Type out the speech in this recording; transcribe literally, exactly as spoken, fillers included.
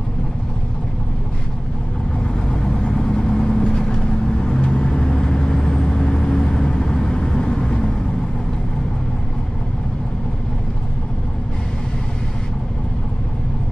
(no speech)